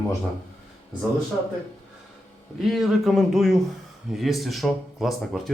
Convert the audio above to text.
Можна залишати. І рекомендую, якщо що, класна квартира.